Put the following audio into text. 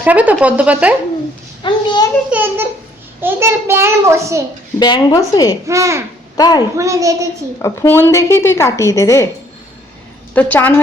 খাবে তো পদ্ম পাতায়? আমি দিয়েছি, এদের ব্যাং বসে। ব্যাং বসে? হ্যাঁ। তাই? ফোনে দেখেছি। ফোন দেখেই তুই কাটিয়ে দে রে। তো চান।